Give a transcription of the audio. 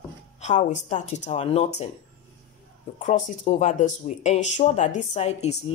How we start with our knotting. You cross it over this way. Ensure that this side is